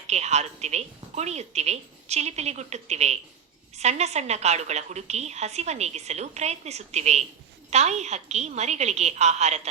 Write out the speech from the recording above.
ಹಾರುತ್ತಿವೆ, ಕುಣಿಯುತ್ತಿವೆ, ಚಿಲಿಪಿಲಿಗುಟ್ಟುತ್ತಿವೆ. ಸಣ್ಣ ಸಣ್ಣ ಕಾಳುಗಳ ಹುಡುಕಿ ಹಸಿವ ನೀಗಿಸಲು ಪ್ರಯತ್ನಿಸುತ್ತಿವೆ. ತಾಯಿ ಹಕ್ಕಿ ಮರಿಗಳಿಗೆ ಆಹಾರ.